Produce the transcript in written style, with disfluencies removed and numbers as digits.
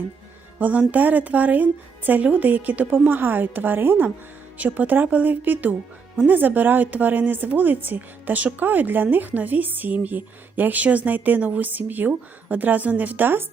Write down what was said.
Волонтери тварин – це люди, які допомагають тваринам, що потрапили в біду. Вони забирають тварини з вулиці та шукають для них нові сім'ї. Якщо знайти нову сім'ю одразу не вдасться,